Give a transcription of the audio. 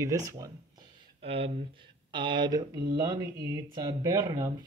This one. Ad Lanii tabernam.